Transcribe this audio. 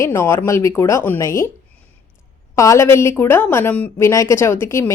నార్మల్వి కూడా ఉన్నాయి. పాలవెల్లి కూడా మనం వినాయక చవితికి.